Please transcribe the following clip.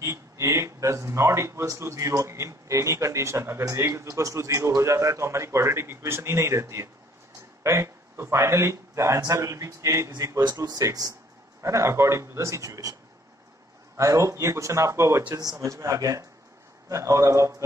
कि a does not equals to 0 in any condition. अगर a is equals to 0 हो जाता है तो हमारी क्वाड्रेटिक इक्वेशन ही नहीं रहती है, राइट। तो finally the answer will be k is equals to 6, है ना, according to the situation. I hope ये क्वेश्चन आपको अब अच्छे से समझ में आ गया है और अब आप।